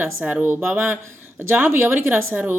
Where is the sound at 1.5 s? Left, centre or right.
Right.